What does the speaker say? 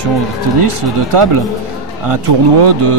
De tennis de table, un tournoi de